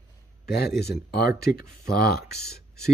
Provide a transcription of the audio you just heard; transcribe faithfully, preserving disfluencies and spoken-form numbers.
That is an Arctic fox. See?